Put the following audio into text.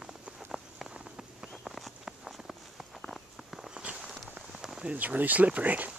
It's really slippery.